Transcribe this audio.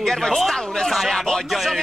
Vagy Stallone szájába adja.